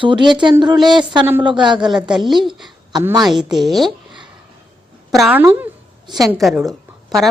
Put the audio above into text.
సూర్యచంద్రులే స్థనములుగా గల తల్లి అమ్మ అయితే ప్రాణం శంకరుడు.